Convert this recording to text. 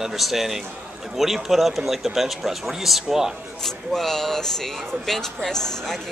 Understanding, like, what do you put up in like the bench press? What do you squat? Well, let's see. For bench press, I can